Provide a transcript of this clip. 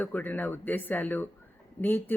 కూడిన ఉద్దేశాలు, నీతి.